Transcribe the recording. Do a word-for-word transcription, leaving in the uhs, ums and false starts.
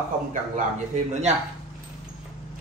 Không cần làm gì thêm nữa nha.